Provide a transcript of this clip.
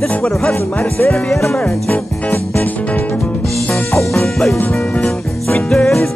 This is what her husband might have said if he had a mind to. Oh, baby, sweet daddy's.